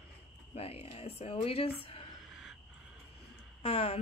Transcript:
But yeah, so we just,